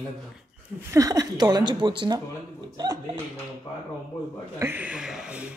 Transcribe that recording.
தொலைஞ்சு போச்சுன்னா. தொலைஞ்சு போச்சுன்னா, டேய் நாங்கள் பாடுற 9 பாட்டு அனுப்பிட்டோம்டா அப்படின்னு.